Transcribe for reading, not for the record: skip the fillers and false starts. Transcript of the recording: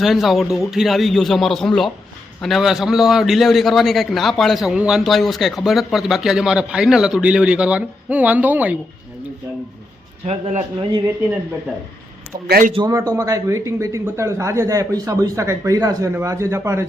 શહેનશાહ ઓરડો ઉઠીને આવી ગયો છે અમારો સમલો. અને હવે સમલો ડિલિવરી કરવાની કંઈક ના પાડે છે. હું વાંધો આવ્યો છે, કંઈ ખબર નથી પડતી. બાકી આજે મારે ફાઇનલ હતું ડિલિવરી કરવાનું. હું વાંધો હું આવ્યો? હજુ ચાલુ છે. 6 કલાકનું હજી વેટિંગ જ બતાવે. તો ગાઈસ, ઝોમેટોમાં કંઈક વેઇટિંગ બેટિંગ બતાડે છે. આજે જ આ પૈસા બૈસા કંઈક ભર્યા છે અને હવે આજે જ આપણે.